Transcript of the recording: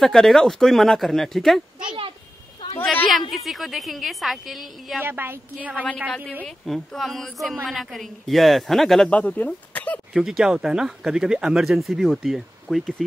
करेगा उसको भी मना करना है, ठीक है? जब भी हम किसी को देखेंगे साइकिल या बाइक की हवा निकालते हुए तो हम उसे मना करेंगे। यस, है ना, गलत बात होती है ना, क्योंकि क्या होता है ना, कभी कभी इमरजेंसी भी होती है, कोई किसी।